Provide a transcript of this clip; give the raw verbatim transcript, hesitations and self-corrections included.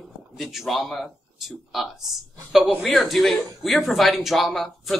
The drama to us. But what we are doing, we are providing drama for